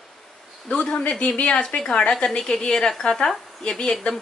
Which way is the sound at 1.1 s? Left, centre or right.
Left.